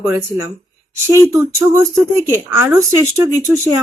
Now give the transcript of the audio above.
করেছিলাম। সেই তুচ্ছ বস্তু থেকে আরো শ্রেষ্ঠ কিছু সে।